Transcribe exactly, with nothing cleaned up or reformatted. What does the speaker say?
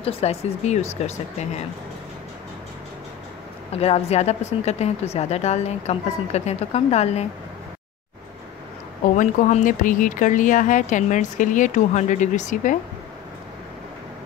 तो स्लाइसेस भी यूज़ कर सकते हैं। अगर आप ज़्यादा पसंद करते हैं तो ज़्यादा डाल लें, कम पसंद करते हैं तो कम डाल लें। ओवन को हमने प्री हीट कर लिया है टेन मिनट्स के लिए two hundred degree C पे।